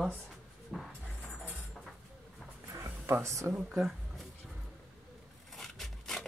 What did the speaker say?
Посылка.